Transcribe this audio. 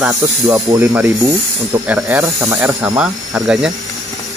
125.000 untuk RR sama R sama harganya.